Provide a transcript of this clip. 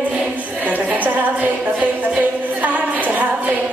'Cause I got to have faith, faith, faith. I got to have faith.